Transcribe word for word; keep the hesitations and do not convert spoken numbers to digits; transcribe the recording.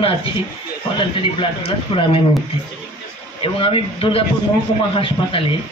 আছি voluntary blood donors ফোরামের মধ্যে এবং আমি দুর্গাপুর মহকুমা হাসপাতালে।